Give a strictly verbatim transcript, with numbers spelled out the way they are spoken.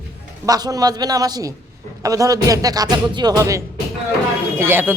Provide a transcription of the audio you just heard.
বাসন মাজবে না মাসি, আবার ধরো দু একটা কাচাকুচিও হবে। এই যে এত।